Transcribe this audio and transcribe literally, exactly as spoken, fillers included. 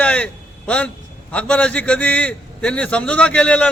आहे, पण अकबराशी कधी त्यांनी समझोता केलेला.